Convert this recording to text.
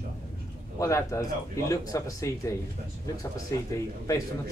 What that does, it looks up a CD, based on the